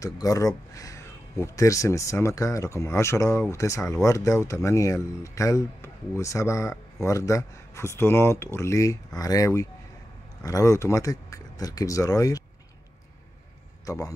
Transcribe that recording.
تتجرب وبترسم السمكة. رقم 10 و9 الوردة و8 الكلب و7 وردة. فستونات أورليه عراوي، عراوي اوتوماتيك، تركيب زراير طبعا.